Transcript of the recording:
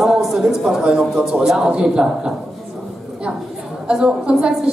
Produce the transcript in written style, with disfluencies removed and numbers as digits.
Aus der Linkspartei noch dazu äußern. Ja, okay, klar. Ja, also grundsätzlich.